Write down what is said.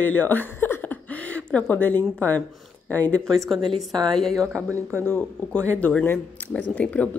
Ele, ó, pra poder limpar. Aí depois, quando ele sai, aí eu acabo limpando o corredor, né? Mas não tem problema.